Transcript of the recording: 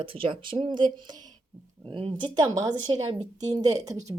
Atacak. Şimdi cidden bazı şeyler bittiğinde tabii ki.